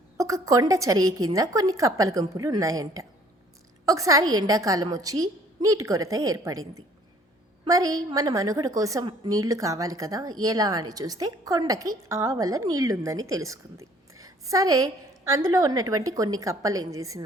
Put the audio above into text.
ఒక కొండ చర్య కింద కొన్ని కప్పల గుంపులు ఉన్నాయంట. ఒకసారి ఎండాకాలం వచ్చి నీటి కొరత ఏర్పడింది. మరి మన మనుగడ కోసం నీళ్లు కావాలి కదా, ఎలా అని చూస్తే కొండకి ఆవల నీళ్లుందని తెలుసుకుంది. సరే, అందులో ఉన్నటువంటి కొన్ని కప్పలు ఏం చేసింది?